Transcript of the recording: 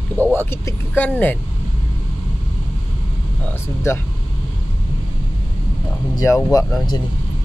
Dia bawa kita ke kanan. Ha, sudah. Tak menjawab lah macam ni.